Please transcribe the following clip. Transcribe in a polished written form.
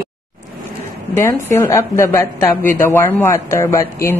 Then fill up the bathtub with the warm water, but in